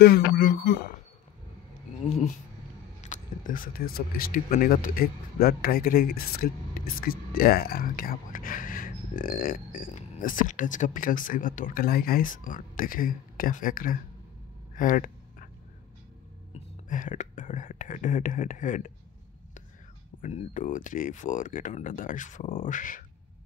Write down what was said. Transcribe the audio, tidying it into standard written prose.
हम लोग को। देख सकते हैं सब स्टिक बनेगा तो एक बार ट्राई करेंगे इसकी क्या बोल रहे, टच का पिकैक्स एक बार तोड़ के लाए गाइस। और देखे क्या फेंक रहा है। Head head head head head head head head 1 2 3 4 get on the 4।